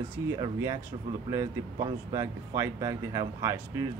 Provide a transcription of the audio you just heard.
See a reaction from the players. They bounce back, they fight back, they have high spirits.